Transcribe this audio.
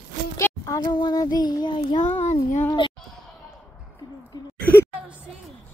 I don't wanna be a yawn.